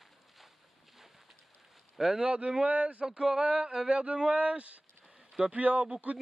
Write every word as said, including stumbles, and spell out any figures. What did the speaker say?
Un noir de moins, encore un, un vert de moins. Il doit plus y avoir beaucoup de